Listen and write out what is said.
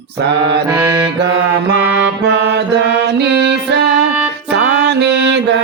సా రి గ మ ప ద ని స సా ని ద.